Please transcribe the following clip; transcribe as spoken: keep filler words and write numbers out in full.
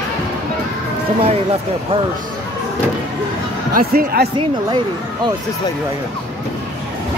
Somebody left their purse. I seen I seen the lady. Oh, it's this lady right here.